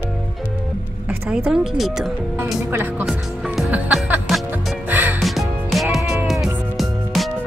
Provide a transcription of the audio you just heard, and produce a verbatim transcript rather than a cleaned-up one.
Está ahí tranquilito. Ahí viene con las cosas. Yes.